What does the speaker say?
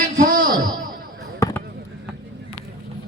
4.